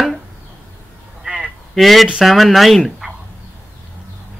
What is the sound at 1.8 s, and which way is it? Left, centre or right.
A man's voice, centre.